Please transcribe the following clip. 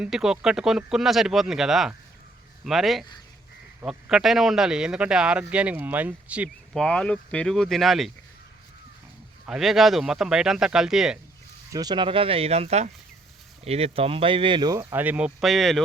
ఇంటికి ఒక్కటి కొనుక్కున్నా సరిపోతుంది కదా. మరి ఒక్కటైనా ఉండాలి, ఎందుకంటే ఆరోగ్యానికి మంచి పాలు పెరుగు తినాలి. అవే కాదు, మొత్తం బయటంతా కల్తీయే. చూస్తున్నారు కదా ఇదంతా, ఇది 90,000, అది 30,000.